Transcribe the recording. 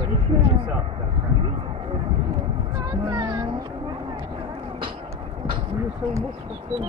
Oni jsou moc.